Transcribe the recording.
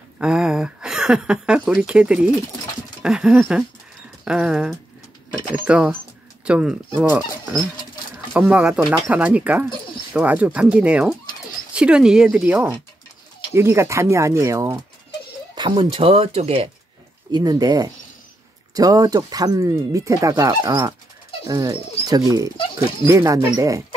아, 우리 개들이 또 좀 뭐 엄마가 또 나타나니까 또 아주 반기네요. 실은 이 애들이요, 여기가 담이 아니에요. 담은 저쪽에 있는데 저쪽 담 밑에다가 내놨는데.